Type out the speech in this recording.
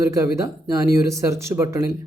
ഒരു കവിത ഞാൻ ഈ ഒരു സെർച്ച് ബട്ടണിൽ.